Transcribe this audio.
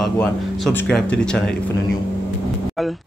Go on, subscribe to the channel if you're new.